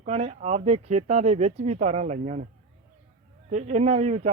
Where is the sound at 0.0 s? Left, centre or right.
Right.